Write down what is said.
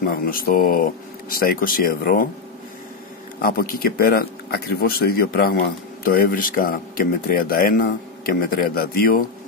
Γνωστό στα 20 ευρώ. Από εκεί και πέρα ακριβώς το ίδιο πράγμα το έβρισκα και με 31 και με 32.